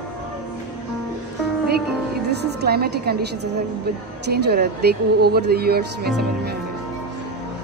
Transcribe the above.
देख, this is climatic conditions change हो रहा है, देख, over the years में, समझ में आ गया।